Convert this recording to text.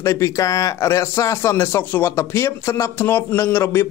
ស្តីពីការរក្សាសន្តិសុខសុវត្ថិភាព សណ្ដាប់ធ្នាប់និងរបៀប